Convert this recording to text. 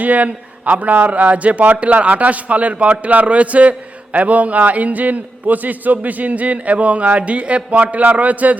আপনার যে power tiller 28 ফালের power tiller রয়েছে এবং engine 25-24 engine এবং DF power tiller রয়েছে।